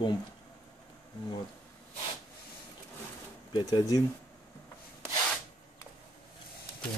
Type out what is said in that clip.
Комп. Вот. 5.1.